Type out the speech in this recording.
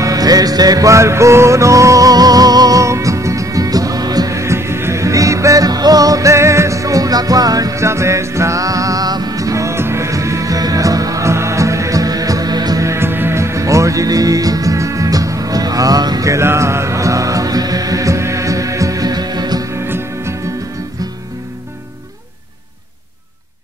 E se qualcuno ti percuote sulla guancia destra, porgigli anche l'altra.